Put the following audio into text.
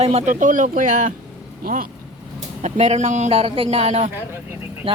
Ay matutulog, kuya. Oh. At meron nang darating na ano. Na.